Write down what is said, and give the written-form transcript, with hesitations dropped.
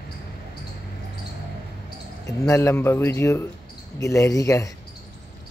इतना लंबा वीडियो गिलहरी का।